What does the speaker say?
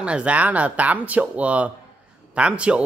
Là giá là 8 triệu 8 triệu.